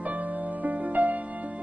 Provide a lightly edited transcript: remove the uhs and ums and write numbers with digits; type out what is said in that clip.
(no speech)